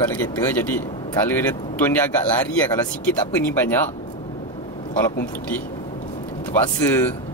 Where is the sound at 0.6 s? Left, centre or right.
Centre.